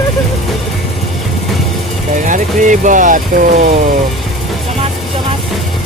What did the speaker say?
Kayak narik ribet tuh. Bisa mas, bisa mas.